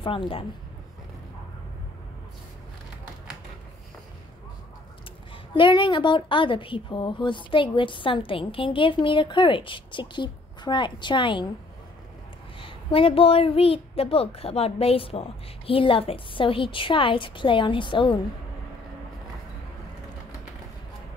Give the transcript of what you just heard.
From them. Learning about other people who stick with something can give me the courage to keep trying. When a boy read the book about baseball, he loved it, so he tried to play on his own.